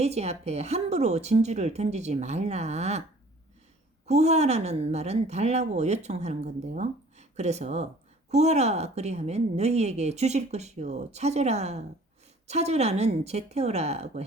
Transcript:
돼지 앞에 함부로 진주를 던지지 말라. 구하라는 말은 달라고 요청하는 건데요. 그래서 구하라 그리하면 너희에게 주실 것이요. 찾으라. 찾으라는 제테오라고.